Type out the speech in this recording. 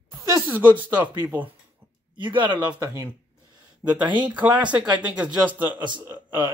This is good stuff, people. You gotta love Tajín. The Tajín Classic, I think, is just a